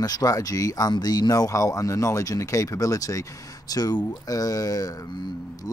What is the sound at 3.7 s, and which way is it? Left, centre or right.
Speech, left.